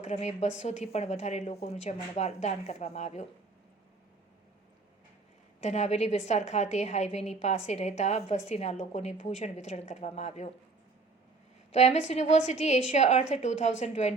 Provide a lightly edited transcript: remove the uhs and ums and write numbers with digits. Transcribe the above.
ક્રમે 200થી પણ વધારે લોકોનું જમણવાર દાન કરવામાં આવ્યું. ધનાવેલી વિસ્તાર ખાતે હાઈવેની પાસે રહેતા વસ્તીના લોકોને ભોજન વિતરણ કરવામાં આવ્યું. તો MS University Asia Earth 2020.